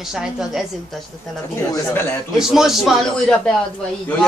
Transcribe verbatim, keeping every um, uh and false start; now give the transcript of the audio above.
És állítólag ezért utasított el a bíróság. Be lehet És most van újra beadva, így van.